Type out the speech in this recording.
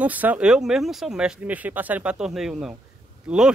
Eu mesmo não sou mestre de mexer passarinho para torneio, não. Longe.